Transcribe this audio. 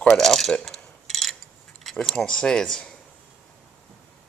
Quite an outfit. Very française.